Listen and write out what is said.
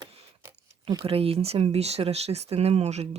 Українцям. Більше рашисти не можуть.